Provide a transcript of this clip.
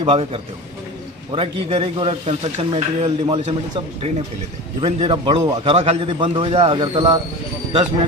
ভাবে করতে হবে। ওরা কি করে কি, ওরা construction material, demolition material সব ড্রেনে ফেলে দেয়। ইভেন যেটা বড় আখারা খাল যদি বন্ধ হয়ে যায়, আগরতলা 10 মিনিট।